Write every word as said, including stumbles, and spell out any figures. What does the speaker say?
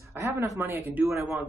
I have enough money, I can do what I want.